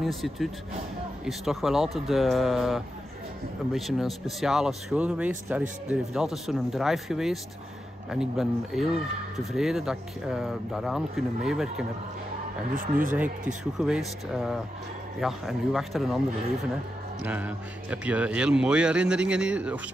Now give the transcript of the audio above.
Instituut is toch wel altijd een beetje een speciale school geweest. Daar heeft altijd zo'n drive geweest. En ik ben heel tevreden dat ik daaraan kunnen meewerken heb. En dus nu zeg ik, het is goed geweest. Ja, en nu wacht er een ander leven, hè. Ja. Heb je heel mooie herinneringen hier, of